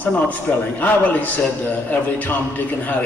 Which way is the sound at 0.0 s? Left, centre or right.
Left.